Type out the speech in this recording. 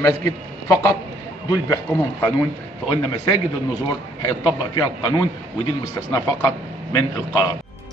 مسجد فقط، دول بيحكمهم قانون، فقلنا مساجد النذور هيتطبق فيها القانون، ودي المستثناه فقط من القرار.